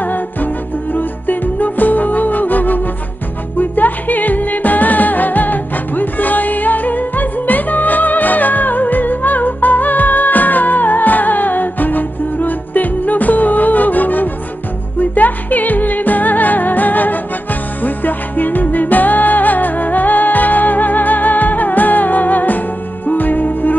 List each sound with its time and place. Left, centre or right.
0.0 s music: left